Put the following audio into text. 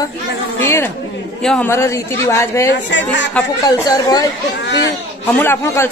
फिर यो हमारा रीति रिवाज भए, आपको कल्चर भयो, फिर हमूल आफ्नो कल्चर।